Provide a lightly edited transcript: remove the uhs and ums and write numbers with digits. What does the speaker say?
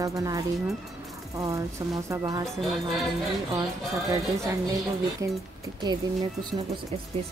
बना रही हूँ और समोसा बाहर से मंगा लूँगी। और सैटरडे संडे को वीकेंड के दिन में कुछ ना कुछ स्पेशल।